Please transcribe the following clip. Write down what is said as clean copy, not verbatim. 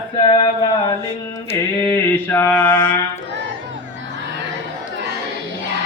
Basavalingesha.